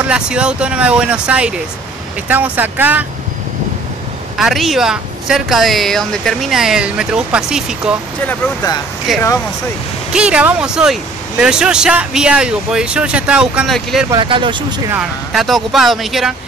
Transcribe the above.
La Ciudad Autónoma de Buenos Aires. Estamos acá arriba, cerca de donde termina el Metrobús Pacífico. Che, la pregunta, ¿qué grabamos hoy? ¿Qué grabamos hoy? Pero yo ya vi algo, porque yo ya estaba buscando alquiler por acá los Yuyos y no, está todo ocupado, me dijeron.